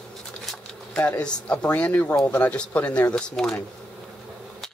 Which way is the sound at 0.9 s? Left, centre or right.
Centre.